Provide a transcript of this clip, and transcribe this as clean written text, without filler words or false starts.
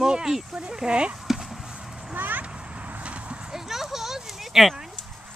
Won't eat, okay? Mom, there's no holes in this one.